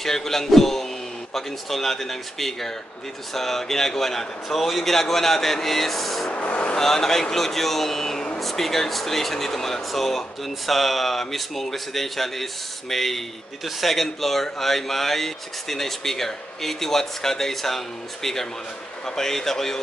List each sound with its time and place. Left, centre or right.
0.0 s speech: centre
6.3 s vehicle: left
6.8 s a man's voice: centre